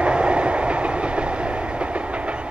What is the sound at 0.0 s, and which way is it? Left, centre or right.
Train, right.